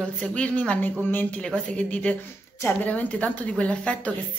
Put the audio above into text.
Il seguirmi, ma nei commenti, le cose che dite, c'è veramente tanto di quell'affetto che